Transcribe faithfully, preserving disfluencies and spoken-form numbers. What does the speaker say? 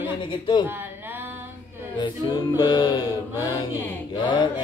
Ini gitu. Ke sumber mengigel.